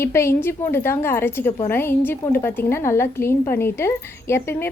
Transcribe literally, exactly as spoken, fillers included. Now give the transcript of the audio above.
இப்போ இஞ்சி பூண்டு தாங்க அரைச்சிக்க போகிறேன். இஞ்சி பூண்டு பார்த்திங்கன்னா நல்லா க்ளீன் பண்ணிவிட்டு எப்பயுமே.